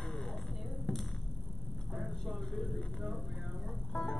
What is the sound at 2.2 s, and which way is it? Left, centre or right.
Vehicle, centre.